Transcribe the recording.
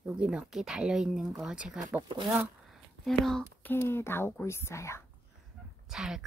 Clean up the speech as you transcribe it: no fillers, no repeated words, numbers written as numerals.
여기 몇 개 달려있는 거 제가 먹고요. 이렇게 나오고 있어요. 잘.